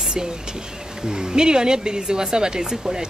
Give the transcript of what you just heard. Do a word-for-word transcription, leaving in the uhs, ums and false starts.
Ssente miliyoni ebbiri zewasaba tezikola.